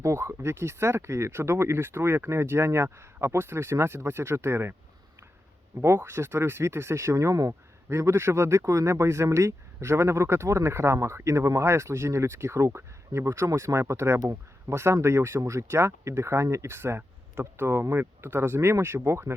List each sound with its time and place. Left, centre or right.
0.0 s speech: right
5.8 s speech: right